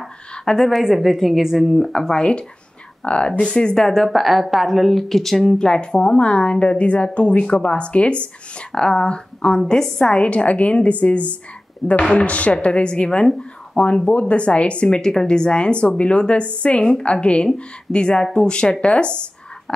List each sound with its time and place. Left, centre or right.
0.3 s a woman's voice: centre
0.7 s speech: centre
1.9 s a woman's voice: centre
4.1 s a woman's voice: centre
10.2 s a woman's voice: left